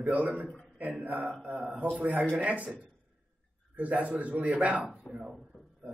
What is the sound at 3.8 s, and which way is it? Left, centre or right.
A man's voice, right.